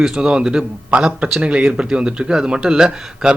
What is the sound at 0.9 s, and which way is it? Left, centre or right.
Speech, right.